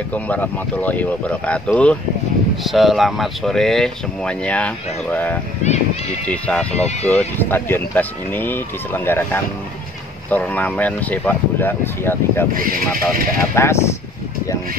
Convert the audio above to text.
Assalamualaikum warahmatullahi wabarakatuh. Selamat sore semuanya. Bahwa di Desa Slogo di Stadion Bas ini diselenggarakan turnamen sepak bola usia 35 tahun ke atas yang